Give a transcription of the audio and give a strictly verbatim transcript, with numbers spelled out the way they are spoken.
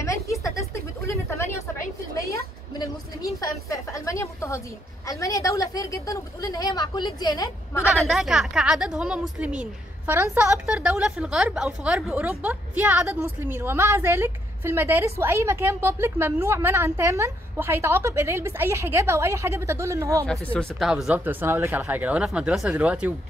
كمان في statistic بتقول ان تمانية وسبعين في المية من المسلمين في, في, في ألمانيا مضطهدين. ألمانيا دولة fair جدا وبتقول ان هي مع كل الديانات ما عدا عندها كعدد هم مسلمين. فرنسا أكتر دولة في الغرب أو في غرب أوروبا فيها عدد مسلمين، ومع ذلك في المدارس واي مكان public ممنوع منعا تاما، وهيتعاقب اللي يلبس اي حجاب أو اي حاجة بتدل ان هو مسلم. مش عارف ال source بتاعها بالظبط، بس أنا هقول لك على حاجة. لو أنا في مدرسه دلوقتي.